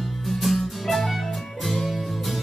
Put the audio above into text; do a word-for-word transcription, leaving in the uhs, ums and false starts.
(no speech)